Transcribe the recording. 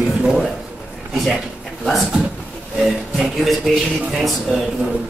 Floor at last. Thank you, especially thanks to